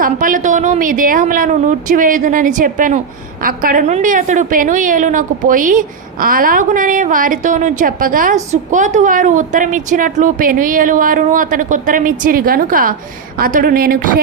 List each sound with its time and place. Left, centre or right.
0.0 s a woman's voice: right